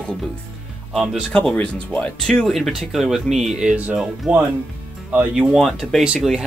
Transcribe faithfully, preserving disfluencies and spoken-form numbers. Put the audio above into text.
Booth. Um, there's a couple of reasons why. Two in particular with me is uh, one, uh, you want to basically